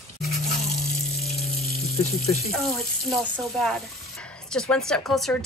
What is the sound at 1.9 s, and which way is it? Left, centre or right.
Speech, centre.